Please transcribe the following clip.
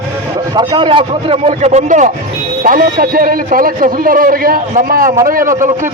ಸರ್ಕಾರಿ ಆಸ್ಪತ್ರೆ ಮೂಲಕ ಬಂದು ತಾಲೂಕು ಕಚೇರಿಯಲ್ಲಿ ತಾಲೂಕು ತಹಸೀಲ್ದಾರ್ ಅವರಿಗೆ ನಮ್ಮ ಮನವಿಯನ್ನು ತಲುಪಿಸಿ.